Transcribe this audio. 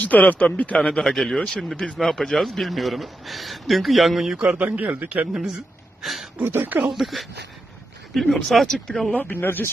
Şu taraftan bir tane daha geliyor. Şimdi biz ne yapacağız bilmiyorum. Dünkü yangın yukarıdan geldi. Kendimiz burada kaldık. Bilmiyorum, sağ çıktık, Allah binlerce.